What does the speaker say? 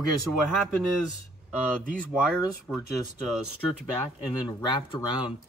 Okay, so what happened is these wires were just stripped back and then wrapped around.